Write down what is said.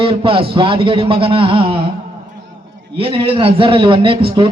ಇಲ್ಪ ಸ್ವಾದ್ಗೇಡಿ ಮಗನ. ಏನ್ ಹೇಳಿದ್ರ ಅಜ್ಜರಲ್ಲಿ ಒಂದೇ.